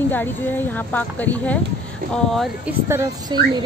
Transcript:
गाड़ी जो है यहाँ पार्क करी है और इस तरफ से मेरे।